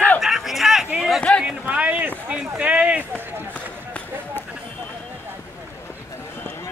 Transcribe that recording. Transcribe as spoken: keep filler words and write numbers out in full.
तीन इक्कीस, तीन बाईस, तीन तेईस।